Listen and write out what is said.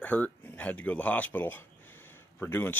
Hurt and had to go to the hospital for doing